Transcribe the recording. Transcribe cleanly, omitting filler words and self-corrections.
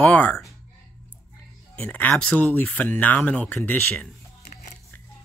In absolutely phenomenal condition.